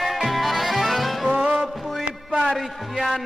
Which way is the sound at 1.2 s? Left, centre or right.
Right.